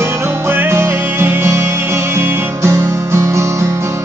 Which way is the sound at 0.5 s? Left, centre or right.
Right.